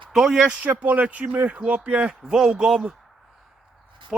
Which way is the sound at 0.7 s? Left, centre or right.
Right.